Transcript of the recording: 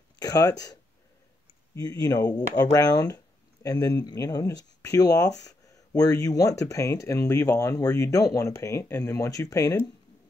Cut, around, and then, just peel off where you want to paint and leave on where you don't want to paint. And then once you've painted,